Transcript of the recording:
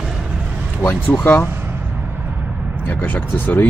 Łańcucha, jakaś akcesoryjna.